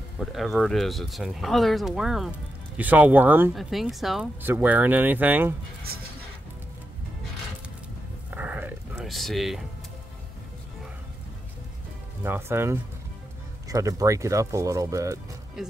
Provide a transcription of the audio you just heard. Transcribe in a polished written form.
Whatever it is, it's in here. Oh, there's a worm. You saw a worm? I think so. Is it wearing anything? All right, let me see. Nothing. Tried to break it up a little bit. Is